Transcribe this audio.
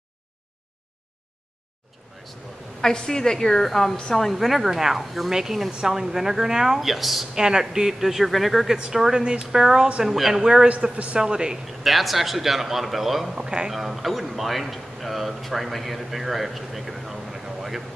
Such a nice look. I see that you're selling vinegar now. You're making and selling vinegar now? Yes. And does your vinegar get stored in these barrels? And where is the facility? That's actually down at Montebello. Okay. I wouldn't mind trying my hand at vinegar. I actually make it at home and I kind of like it.